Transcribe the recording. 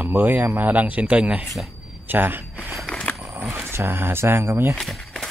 Mới em đăng trên kênh này. Đây, trà Hà Giang các bác nhé.